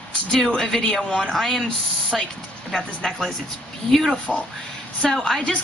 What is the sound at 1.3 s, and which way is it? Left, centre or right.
Speech, centre.